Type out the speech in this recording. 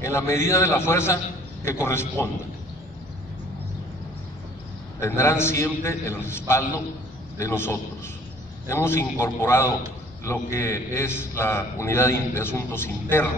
En la medida de la fuerza que corresponda. Tendrán siempre el respaldo de nosotros. Hemos incorporado lo que es la unidad de asuntos internos.